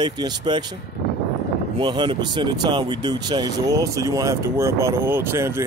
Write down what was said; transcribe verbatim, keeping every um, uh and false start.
Safety inspection. one hundred percent of the time we do change the oil, so you won't have to worry about an oil change.